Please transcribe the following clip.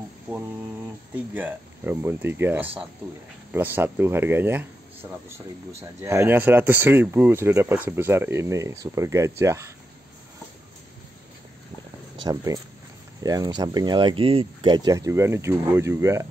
Rumpun 3. Rumpun 3. Plus 1 ya. Plus 1 harganya 100.000 saja. Hanya 100.000 sudah dapat sebesar ini, super gajah. Samping, yang sampingnya lagi gajah juga nih, jumbo juga.